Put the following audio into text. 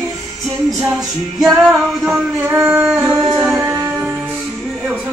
坚强需要锻炼。哎，我唱。